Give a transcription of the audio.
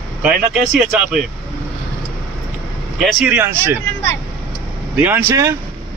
कहना कैसी है चाप? कैसी है रियांश? रियांश?